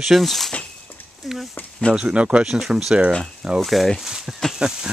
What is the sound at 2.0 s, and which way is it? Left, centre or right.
Speech, right.